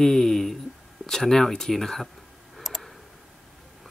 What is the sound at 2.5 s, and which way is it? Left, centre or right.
Tick, centre.